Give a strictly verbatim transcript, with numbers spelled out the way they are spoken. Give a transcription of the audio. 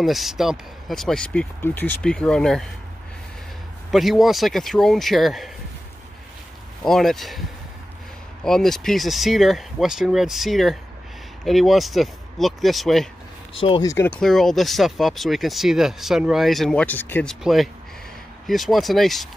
On the stump. That's my speak Bluetooth speaker on there. But he wants like a throne chair on it, on this piece of cedar, Western red cedar, and he wants to look this way. So he's gonna clear all this stuff up so he can see the sunrise and watch his kids play. He just wants a nice